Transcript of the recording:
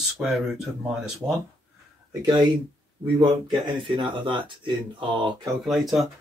Square root of minus 1. Again, we won't get anything out of that in our calculator.